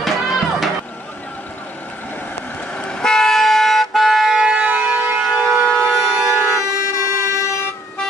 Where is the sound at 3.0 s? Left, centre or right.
Centre.